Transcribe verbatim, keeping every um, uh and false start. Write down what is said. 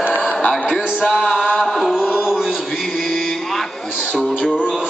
I guess I'll always be a soldier of.